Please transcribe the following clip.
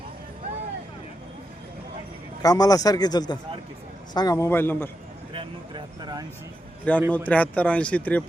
कामाला सारखे चालतात. सांगा मोबाईल नंबर. 937380. 937380 53.